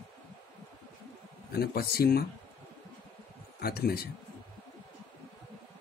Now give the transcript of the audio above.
અને પશ્ચિમમાં આથમે છે.